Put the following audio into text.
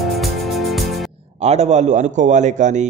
ఆడవాళ్ళు అనుకోవాలే కానీ.